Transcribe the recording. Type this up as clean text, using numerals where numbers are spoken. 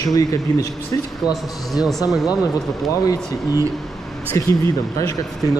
Душевые кабиночки. Посмотрите, как классно все сделано. Самое главное, вот вы плаваете и с каким видом. Так же, как в